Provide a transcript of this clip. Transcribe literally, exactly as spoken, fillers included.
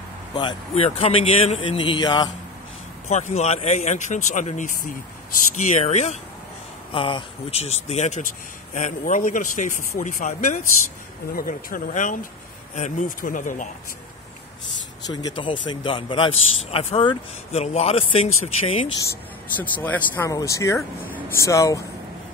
But we are coming in in the uh, parking lot A entrance underneath the ski area, uh, which is the entrance. And we're only gonna stay for forty-five minutes, and then we're gonna turn around and move to another lot so we can get the whole thing done. But I've, I've heard that a lot of things have changed since the last time I was here. So